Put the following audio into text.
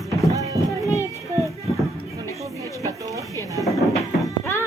Клубничка. То не клубничка, то лохина.